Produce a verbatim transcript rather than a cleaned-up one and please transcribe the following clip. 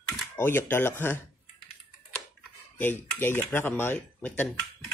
Ổ giật trợ lực ha. Dây, dây giật rất là mới, mới tinh.